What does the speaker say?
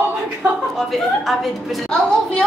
Oh my god. I love you.